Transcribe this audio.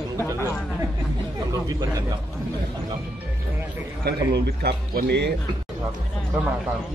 จะเลือก คำรณวิทย์เหมือนกันครับ ท่านคำรณวิทย์ครับ วันนี้ ครับก็มาตาม